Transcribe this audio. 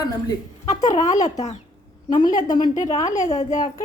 నమిలి. అత్త రాలేత, నమ్మలేద్దామంటే రాలేదు అది. అక్కడ.